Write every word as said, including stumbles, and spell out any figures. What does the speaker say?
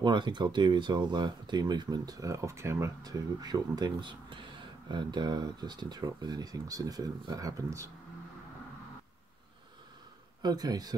What I think I'll do is I'll uh, do movement uh, off camera to shorten things and uh, just interrupt with anything significant that happens. Okay, so.